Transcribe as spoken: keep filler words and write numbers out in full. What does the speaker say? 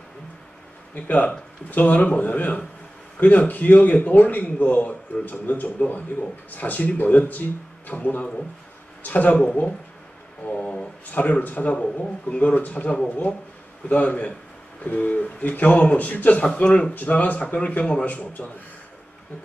그러니까 저 말은 뭐냐면 그냥 기억에 떠올린 거를 적는 정도가 아니고 사실이 뭐였지 탐문하고 찾아보고 어, 사료를 찾아보고 근거를 찾아보고 그 다음에 그 이 경험은 실제 사건을 지나간 사건을 경험할 수는 없잖아요.